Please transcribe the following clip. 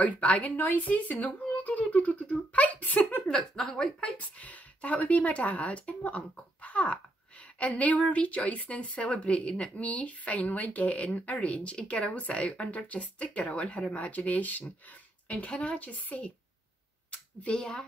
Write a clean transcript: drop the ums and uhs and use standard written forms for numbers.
Banging noises and the pipes. That's nothing like pipes. That would be my dad and my Uncle Pat. And they were rejoicing and celebrating at me finally getting a range of girls out under Just a Girl and Her Imagination. And can I just say, they are